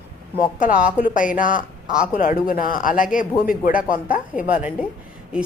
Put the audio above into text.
మొక్కల ఆకుల పైన, ఆకుల అడుగున, అలాగే భూమికి కూడా కొంత ఇవ్వాలండి. ఈ